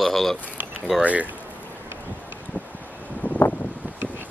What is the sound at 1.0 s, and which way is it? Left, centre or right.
Speech, right.